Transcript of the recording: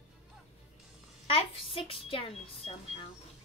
I have 6 gems somehow.